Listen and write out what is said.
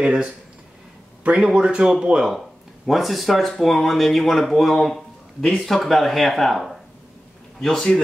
Bring the water to a boil. Once it starts boiling, then you want to boil them. These took about a half hour. You'll see the